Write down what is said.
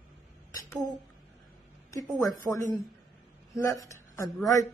People were falling left and right.